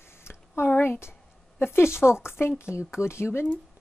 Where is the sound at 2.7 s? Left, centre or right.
Left.